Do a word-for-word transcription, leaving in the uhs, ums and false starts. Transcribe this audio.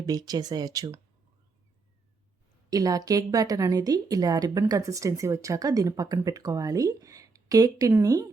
Bake చేసేయచ్చు. ఇలా cake batter అనేది ఇలా రిబ్బన్ కన్సిస్టెన్సీ వచ్చాక దీన్ని పక్కన పెట్టుకోవాలి. కేక్ టిన్ని.